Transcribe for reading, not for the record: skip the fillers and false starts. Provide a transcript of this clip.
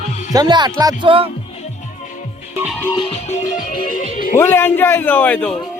સમજે આટલા જ છો, ફૂલ એન્જોય જવાય તો.